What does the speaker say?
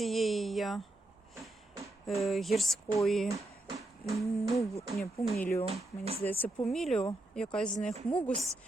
Цієї я гірської ні, пуміліо, мені здається, пуміліо, якась з них мугус.